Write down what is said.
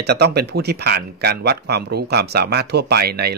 จะต้องเป็นผู้ที่ผ่านการวัดความรู้ความสามารถทั่วไปใน